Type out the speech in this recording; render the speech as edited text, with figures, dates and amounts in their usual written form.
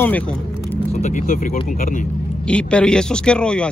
Viejo? Son taquitos de frijol con carne. ¿Y estos qué rollo?